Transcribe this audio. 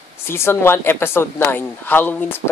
Season 1, Episode 9, Halloween.